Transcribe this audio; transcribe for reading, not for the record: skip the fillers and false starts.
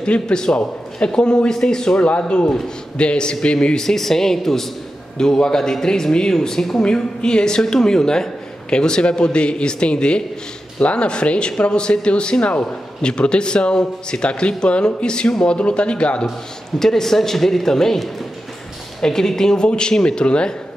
Clipe, pessoal, é como o extensor lá do DSP 1600, do HD 3000, 5000 e esse 8000, né? Que aí você vai poder estender lá na frente para você ter o sinal de proteção, se está clipando e se o módulo está ligado. Interessante dele também é que ele tem um voltímetro, né?